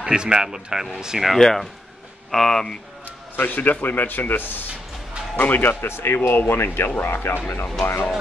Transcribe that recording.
These Madlib titles, you know. Yeah. So I should definitely mention this. I only got this AWOL 1 and Gellrock album in on vinyl.